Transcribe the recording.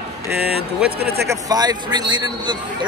And DeWitt's going to take a 5-3 lead into the